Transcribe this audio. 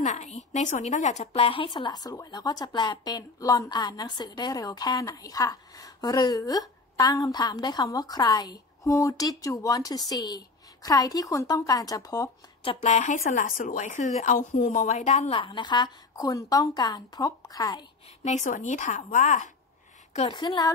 ไหน ในส่วนนี้เราอยากจะแปลให้สละสลวยแล้วก็จะแปลเป็นหล่อนอ่านหนังสือได้เร็วแค่ไหนค่ะ หรือตั้งคำถามด้วยคำว่าใคร Who did you want to see? ใครที่คุณต้องการจะพบ จะแปลให้สละสลวยคือเอา who มาไว้ด้านหลังนะคะ คุณต้องการพบใคร ในส่วนนี้ถามว่า เกิดขึ้นแล้ว